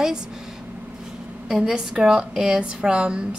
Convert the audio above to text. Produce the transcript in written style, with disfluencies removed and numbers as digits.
And this girl is from